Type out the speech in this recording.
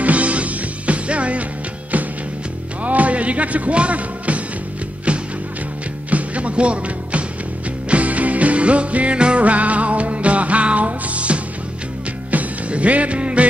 There I am. Oh, yeah, you got your quarter? I got my quarter, man. Looking around the house, heading.